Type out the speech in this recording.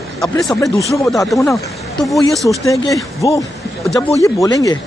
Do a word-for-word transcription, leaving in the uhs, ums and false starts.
अपने सपने दूसरों को बताते हो ना, तो वो ये सोचते हैं कि वो जब वो ये बोलेंगे।